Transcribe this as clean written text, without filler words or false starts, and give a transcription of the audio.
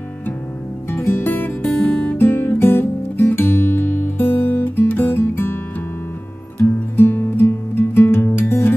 (no speech)